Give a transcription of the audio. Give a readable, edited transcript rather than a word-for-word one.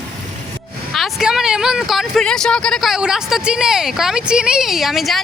আজকে আমার এমন কনফিডেন্স সহকারে কয় ও রাস্তা চিনে, কয় আমি চিনি, আমি জানি।